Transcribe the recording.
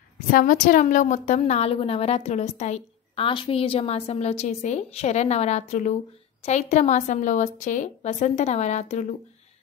సంవత్సరంలో మొత్తం 4 నవరాత్రులు వస్తాయి. ఆశ్వయుజ మాసంలో చేసే శరన్నవరాత్రులు, చైత్ర మాసంలో వచ్చే వసంత నవరాత్రులు.